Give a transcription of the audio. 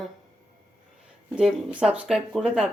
যে সাবস্ক্রাইব করে তারপর।